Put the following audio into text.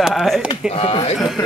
Aye.